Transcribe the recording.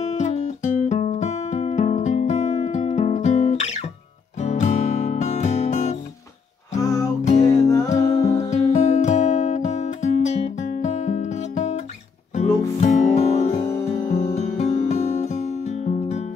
How can I look for the